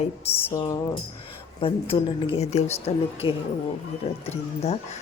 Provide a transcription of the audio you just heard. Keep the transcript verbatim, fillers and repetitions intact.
Vibes ಬಂತು ನನಗೆ ದೇವಸ್ಥಾನಕ್ಕೆ ಹೋಗಿರೋದ್ರಿಂದ.